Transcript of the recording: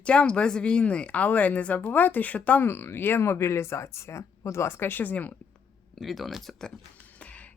Без війни. Але не забувайте, що там є мобілізація. Будь ласка, я ще зніму відео на цю тему.